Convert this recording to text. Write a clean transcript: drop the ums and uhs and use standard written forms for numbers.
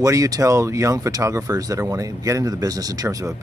What do you tell young photographers that are wanting to get into the business in terms of a